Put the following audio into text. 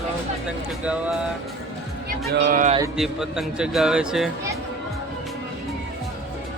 પતંગ ચગાવવા. જો, આઈદી પતંગ ચગાવે છે.